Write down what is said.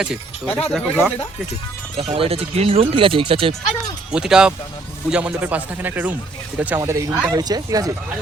আছে। তো দেখতে থাকো ব্লগ, ঠিক আছে। তো আমাদের এটা হচ্ছে গ্রিন রুম, ঠিক আছে। এটা হচ্ছে প্রতিটা পূজা মণ্ডপের পাশে থাকে না একটা রুম, এটা হচ্ছে আমাদের এই রুমটা হয়েছে, ঠিক আছে।